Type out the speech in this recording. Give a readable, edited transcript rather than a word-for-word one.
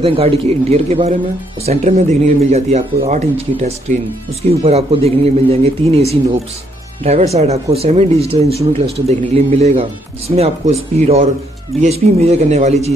गाड़ी के इंटीरियर के बारे में। सेंटर में देखने के लिए मिल जाती है आपको 8 इंच की टच स्क्रीन। उसके ऊपर आपको देखने के लिए मिल जाएंगे 3 AC knobs. Driver side आपको semi digital instrument cluster देखने के लिए मिलेगा, जिसमें आपको स्पीड और BHP major करने वाली चीज।